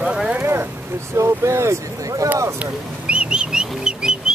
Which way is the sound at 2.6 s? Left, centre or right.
Right.